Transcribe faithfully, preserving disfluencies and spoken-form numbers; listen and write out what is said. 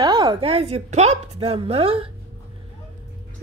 Oh, guys, you popped them, huh?